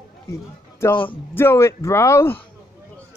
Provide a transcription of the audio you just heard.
You don't do it, bro.